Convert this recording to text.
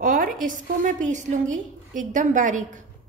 और इसको मैं पीस लूँगी एकदम बारीक।